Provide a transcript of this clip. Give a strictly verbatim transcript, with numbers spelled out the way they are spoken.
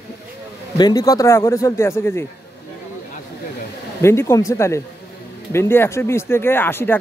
ভেন্ডি কত টাকা করে চলতে আছে কেজি? ভেন্ডি কমছে তাহলে, ভেন্ডি একশো বিশ থেকে আশি টাকা।